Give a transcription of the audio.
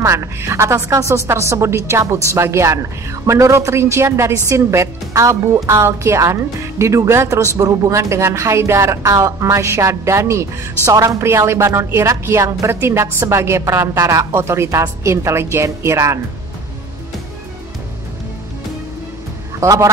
Atas kasus tersebut dicabut sebagian. Menurut rincian dari Shin Bet, Abu Al-Qian diduga terus berhubungan dengan Haidar Al-Mashadani, seorang pria Lebanon Irak yang bertindak sebagai perantara otoritas intelijen Iran. Laporan